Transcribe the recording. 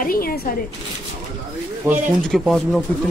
रही हैं सारे। और पूंछ के पास में कितने।